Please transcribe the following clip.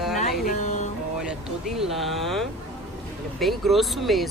Ele, olha, todo em lã. Ele é bem grosso mesmo.